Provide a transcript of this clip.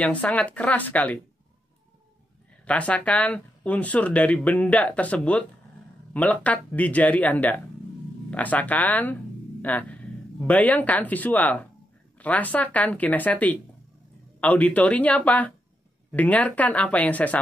Yang sangat keras sekali. Rasakan unsur dari benda tersebut melekat di jari Anda. Rasakan. Nah, bayangkan visual. Rasakan kinestetik. Auditorinya apa? Dengarkan apa yang saya sampaikan.